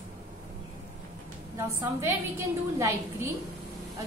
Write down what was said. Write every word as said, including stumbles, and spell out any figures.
Now somewhere we can do light green.